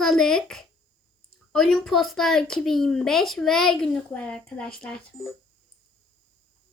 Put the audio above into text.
Balık, Olimpos'ta 2025 ve günlük var arkadaşlar.